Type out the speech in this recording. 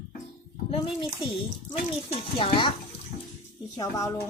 เริ่มไม่มีสี ไม่มีสีเขียวแล้ว สีเขียวเบาลง